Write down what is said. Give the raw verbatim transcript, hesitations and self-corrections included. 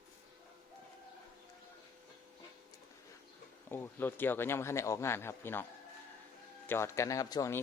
โอ้รถเกี่ยวก็ยังไม่ทันได้ออกงานครับพี่น้อง จอดกันนะครับช่วงนี้